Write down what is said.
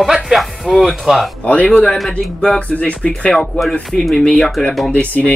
On va te faire foutre. Rendez-vous dans la Magic Box, je vous expliquerai en quoi le film est meilleur que la bande dessinée.